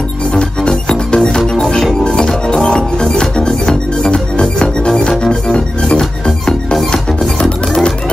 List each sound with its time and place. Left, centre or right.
0.3 s music: left